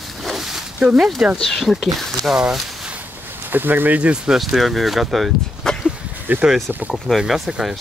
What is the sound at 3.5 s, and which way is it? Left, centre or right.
Speech, right.